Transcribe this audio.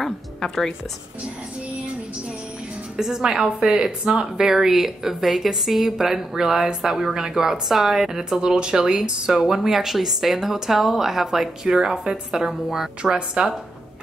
After I eat this. This is my outfit. It's not very Vegas-y, but I didn't realize that we were gonna go outside and it's a little chilly. So when we actually stay in the hotel, I have like cuter outfits that are more dressed up.